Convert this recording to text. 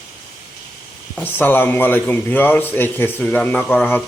আসসালামু আলাইকুম ভিউয়ার্স, এই খিচুড়ি রান্না করা হচ্ছে।